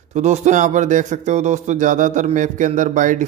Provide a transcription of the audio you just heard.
तो दोस्तों यहाँ पर देख सकते हो दोस्तों ज़्यादातर मैप के अंदर बाई।